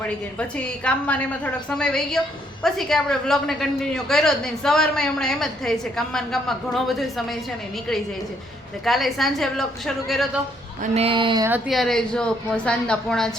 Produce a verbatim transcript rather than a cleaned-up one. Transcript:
પડી ગઈ. પછી કામમાં ને એમાં થોડોક સમય વહી ગયો, પછી કે આપણે વ્લોગને કન્ટિન્યુ કર્યો જ નહીં. સવારમાં હમણાં એમ જ થાય છે, કામમાં ને કામમાં ઘણો બધો સમય છે ને નીકળી જાય છે. એટલે કાલે સાંજે વ્લોગ શરૂ કર્યો હતો અને અત્યારે જો સાંજના પોણા.